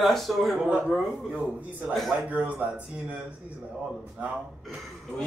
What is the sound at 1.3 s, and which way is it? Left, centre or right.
Speech, centre.